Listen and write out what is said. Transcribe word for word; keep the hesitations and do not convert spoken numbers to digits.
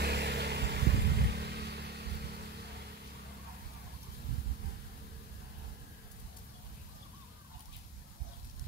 (no speech)